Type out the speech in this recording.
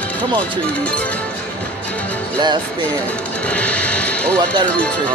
Come on, trees. Last spin. Oh, I got a retrigger.